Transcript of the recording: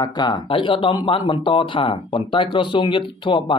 ការ។ ឯកឧត្តមបានបន្តថា ប៉ុន្តែក្រសួងយុត្តិធម៌បាន